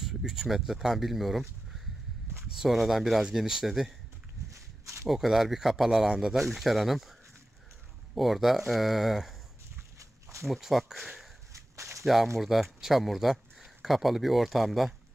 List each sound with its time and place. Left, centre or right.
0.2 s a sound: centre
0.5 s speech: centre
2.6 s speech: centre
5.0 s speech: centre
6.3 s speech: centre
10.4 s speech: centre